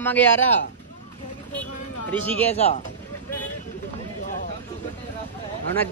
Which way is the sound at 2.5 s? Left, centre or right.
Left.